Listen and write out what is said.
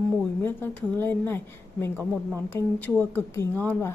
Mùi miếc các thứ lên này, mình có một món canh chua cực kỳ ngon và.